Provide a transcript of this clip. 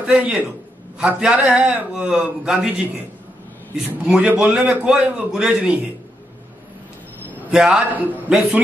हैं ये लोग हत्यारे हैं गांधी जी के। इस मुझे बोलने में कोई गुरेज नहीं है कि आज मैं सुनिए।